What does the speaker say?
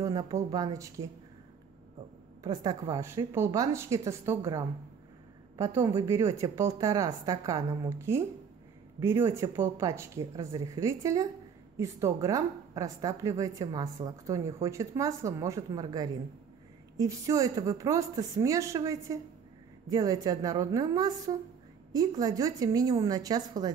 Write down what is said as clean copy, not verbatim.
На полбаночки простокваши. Полбаночки это 100 грамм. Потом вы берете 1,5 стакана муки, берете полпачки разрыхлителя и 100 грамм растапливаете масло. Кто не хочет масла, может маргарин. И все это вы просто смешиваете, делаете однородную массу и кладете минимум на час в холодильник.